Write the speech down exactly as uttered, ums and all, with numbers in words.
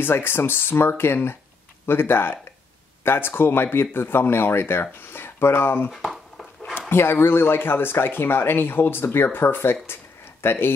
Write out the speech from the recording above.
He's like some smirking. Look at that. That's cool. Might be at the thumbnail right there. But um, yeah, I really like how this guy came out, and he holds the beer perfect. That